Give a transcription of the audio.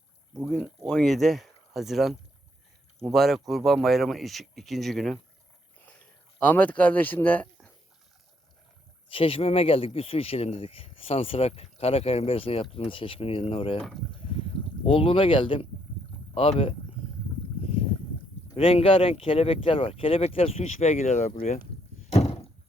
Bugün 17 Haziran Mübarek Kurban Bayramı ikinci günü. Ahmet kardeşim de çeşmeme geldik. Bir su içelim dedik. Sansırak, Karakaya'nın berisinde yaptığımız çeşmenin yanına oraya. Olduğuna geldim. Abi rengarenk kelebekler var. Kelebekler su içmeye geliyorlar buraya.